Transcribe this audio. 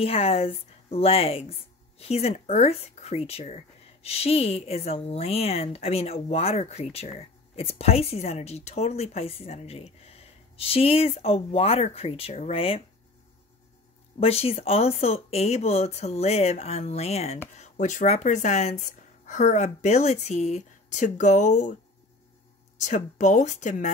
Has legs. He's an earth creature. She is a water creature. It's Pisces energy, totally Pisces energy. She's a water creature, right? But she's also able to live on land, which represents her ability to go to both dimensions.